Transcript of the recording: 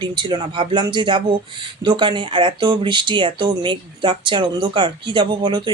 ডিম ছিল না। ভাবলাম যে যাব দোকানে, আর এত বৃষ্টি, এত মেঘ ডাকছে আর অন্ধকার, কি যাবো বলো তো?